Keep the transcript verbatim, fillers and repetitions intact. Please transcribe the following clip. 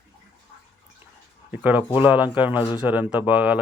ఇక్కడ పూల అలంకరణ చూసారు ఎంత బాగా.